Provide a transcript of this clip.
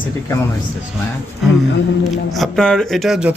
সেটি কেমন হয়েছে সুমাইয়া? আলহামদুলিল্লাহ। আপনার এটা।